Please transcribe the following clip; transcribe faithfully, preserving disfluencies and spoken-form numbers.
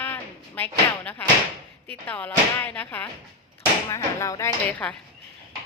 านไม้เก่านะคะ ติดต่อเราได้นะคะ โทรมาหาเราได้เลยค่ะ